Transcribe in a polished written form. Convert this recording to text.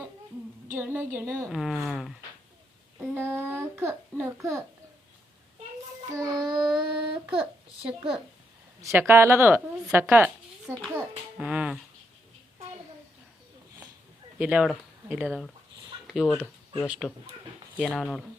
ಜಣ ಜಣ. ನಖ ನಖ. ಸಖ ಶಕ. ಶಕ ಅಲ್ಲದು, ಸಖ. ಸಖ. ಹ್ಞೂ, ಇಲ್ಲೇ ನೋಡು, ಇಲ್ಲೇ ಅದಾವ ನೋಡು. ಇವು ಓದು, ಇವಷ್ಟು ಏನವ ನೋಡು.